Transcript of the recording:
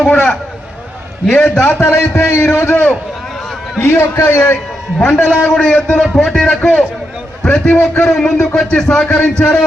కూడా ఏ దాతలైతే ఈరోజు ఈ యొక్క బండలాగుడు ఎద్దుల పోటీలకు ప్రతి ఒక్కరూ ముందుకొచ్చి సహకరించారో.